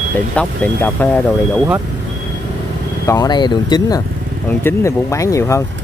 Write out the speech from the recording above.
Tiệm tóc, tiệm cà phê đồ đầy đủ hết. Còn ở đây là đường chính nè, đường chính thì buôn bán nhiều hơn.